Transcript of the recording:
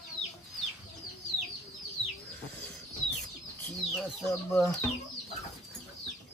ခံဘၢသၢဘၢ.